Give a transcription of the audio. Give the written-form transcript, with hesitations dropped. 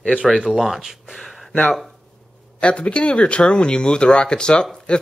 It's ready to launch. Now, at the beginning of your turn, when you move the rockets up, if